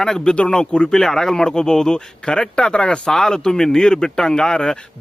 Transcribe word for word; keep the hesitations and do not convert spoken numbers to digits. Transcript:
ಬಿದ್ರು ನಾವು ಕುರುಪಿಲಿ ಅಡಗಲ್ ಮಾಡ್ಕೋಬಹುದು. ಕರೆಕ್ಟ್ ಅದ್ರಾಗ ಸಾಲು ತುಂಬಿ ನೀರು ಬಿಟ್ಟಂಗಾರ.